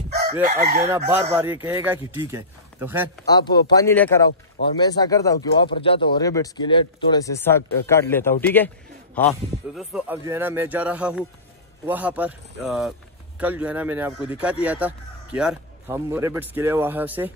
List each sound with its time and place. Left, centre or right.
0.5 s chicken: right
0.8 s speech: centre
3.3 s speech: centre